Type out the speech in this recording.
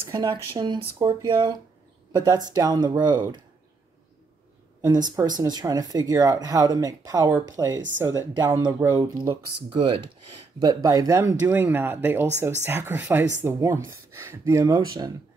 Connection, Scorpio, but that's down the road. And this person is trying to figure out how to make power plays so that down the road looks good. But by them doing that, they also sacrifice the warmth, the emotion.